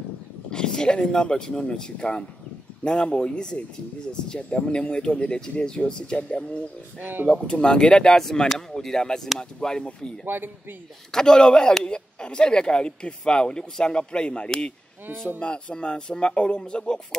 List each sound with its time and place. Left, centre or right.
0.5 s speech: centre
7.0 s speech: right
7.2 s speech: centre
10.2 s a man's voice: right
11.1 s speech: centre